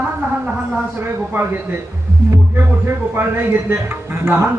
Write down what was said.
लहान लहान लहान लहान सगळे गोपाळ घेतले, मोठे मोठे गोपाळ नाही घेतले, लहान.